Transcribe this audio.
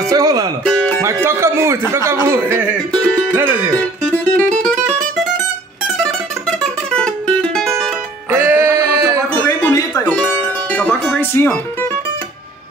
Só enrolando. Mas toca muito, toca muito. Né, Zezinho? O cavaco vem bonito aí, ó. O cavaco vem sim, ó.